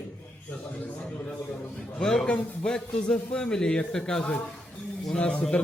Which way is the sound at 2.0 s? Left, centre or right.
Centre.